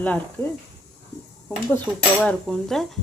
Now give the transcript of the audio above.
நல்லா இருக்குது, ரொம்ப சூப்பராக இருக்கும் இந்த.